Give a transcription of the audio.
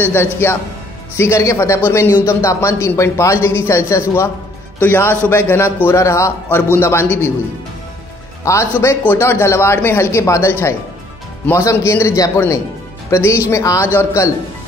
दर्ज किया। सीकर के फतेहपुर में न्यूनतम तापमान 3.5 डिग्री सेल्सियस हुआ, तो यहाँ सुबह घना कोहरा रहा और बूंदाबांदी भी हुई। आज सुबह कोटा और झालावाड़ में हल्के बादल छाए। मौसम केंद्र जयपुर ने प्रदेश में आज और कल।